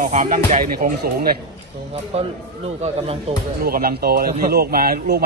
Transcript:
ความตั้งใจเนี่ยคงสูงเลย สูงครับก็ลูกก็กำลังโตด้วย ลูกกำลังโตเลยนี่ลูกมา